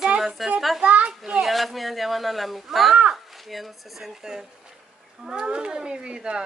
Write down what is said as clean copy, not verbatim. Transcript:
Unas de estas, pero ya las mías ya van a la mitad y ya no se siente mal, mi vida.